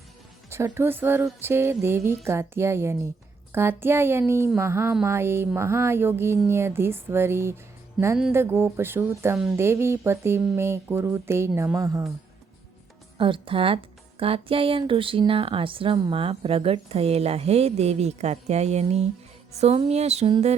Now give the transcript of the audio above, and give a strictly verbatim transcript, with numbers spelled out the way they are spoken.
છઠ્ઠું સ્વરૂપ છે દેવી કાત્યાયની. કાત્યાયની મહામાયે મહાયોગિન્યધીશ્વરી નંદગોપસૂતમ દેવી પતિમ મે કુરુ તે નમઃ. અર્થાત કાત્યાયન ઋષિના આશ્રમમાં પ્રગટ થયેલા હે દેવી કાત્યાયની, સૌમ્ય સુંદર.